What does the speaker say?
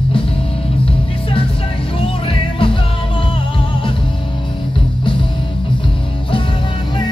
Isänsä juuri makaamaan.